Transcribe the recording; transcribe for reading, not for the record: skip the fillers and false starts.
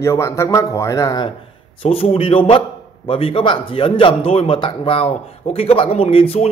Nhiều bạn thắc mắc hỏi là số xu đi đâu mất, bởi vì các bạn chỉ ấn nhầm thôi mà tặng vào, có khi các bạn có 1.000 xu.